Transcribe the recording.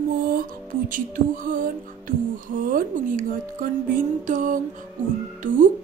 Puji Tuhan, Tuhan mengingatkan Bintang untuk